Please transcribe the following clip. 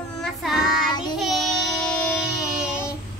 Masadihe.